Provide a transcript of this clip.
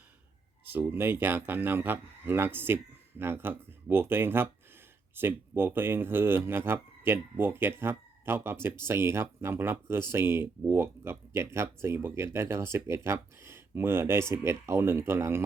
0ได้จากการนำครับหลัก10นะครับบวกตัวเองครับ10บวกตัวเองคือนะครับ7บวก7ครับเท่ากับ14ครับนำผลลัพธ์คือ4บวกกับ7ครับ4บวก7ได้เท่ากับ11ครับ เมื่อได้11เอา1ตัวหลัง